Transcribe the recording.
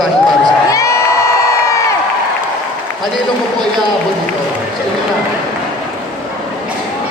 Para sa Kanino ko po iaabot ito? Sa inyo na.